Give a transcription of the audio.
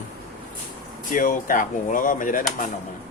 เจียวกากหมูแล้วก็มันจะได้น้ำมันออกมา